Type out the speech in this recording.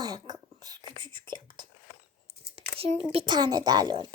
Ayakkabımız küçücük yaptım. Şimdi bir tane daha lol.